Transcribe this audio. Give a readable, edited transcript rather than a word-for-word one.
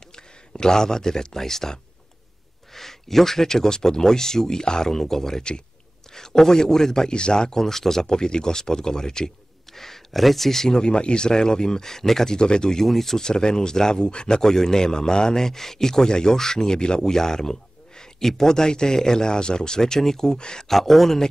Glava 19. Još reče Gospod Mojsiju i Aronu govoreći: Ovo je uredba i zakon što zapovjedi Gospod govoreći: Reci sinovima Izraelovim, neka ti dovedu junicu crvenu zdravu, na kojoj nema mane i koja još nije bila u jarmu. I podajte je Eleazaru svećeniku, a on neka